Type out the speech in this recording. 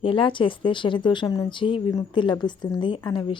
ఎలా చేస్తే శని దోషం నుంచి విముక్తి లభిస్తుంది అనే.